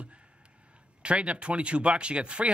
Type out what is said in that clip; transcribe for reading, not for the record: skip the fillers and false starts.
Trading up 22 bucks. You get 300.